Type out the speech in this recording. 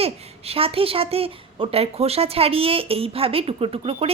সাথে সাথে ওটার খোসা ছাড়িয়ে এইভাবে টুকরো টুকরো করে।